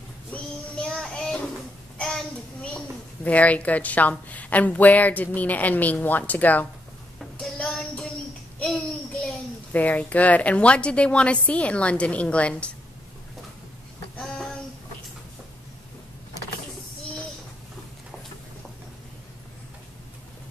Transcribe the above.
Mina and Ming. Very good, Shum. And where did Mina and Ming want to go? To London, England. Very good. And what did they want to see in London, England? To see.